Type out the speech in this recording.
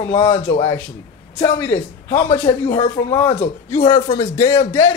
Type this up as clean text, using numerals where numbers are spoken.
Lonzo, actually? Tell me this. How much have you heard from Lonzo? You heard from his damn daddy.